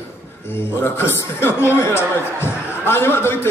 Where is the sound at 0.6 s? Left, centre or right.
Left.